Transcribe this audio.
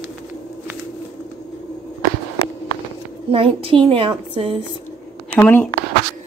19 ounces. How many?